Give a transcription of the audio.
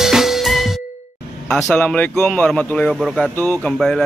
Assalamualaikum warahmatullahi wabarakatuh. Kembali